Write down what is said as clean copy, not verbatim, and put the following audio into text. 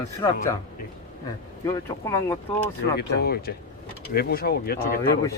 수납장. 예. 예. 요 조그만 것도 수납장. 여기도 이제 외부 샤워 위에 쪽에 외부 따로.